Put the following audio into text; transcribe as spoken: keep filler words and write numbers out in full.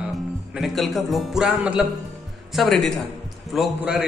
मैंने कल का व्लॉग पूरा मतलब सब रेडी था, व्लॉग पूरा।